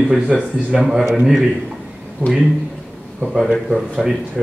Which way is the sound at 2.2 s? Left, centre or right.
Right.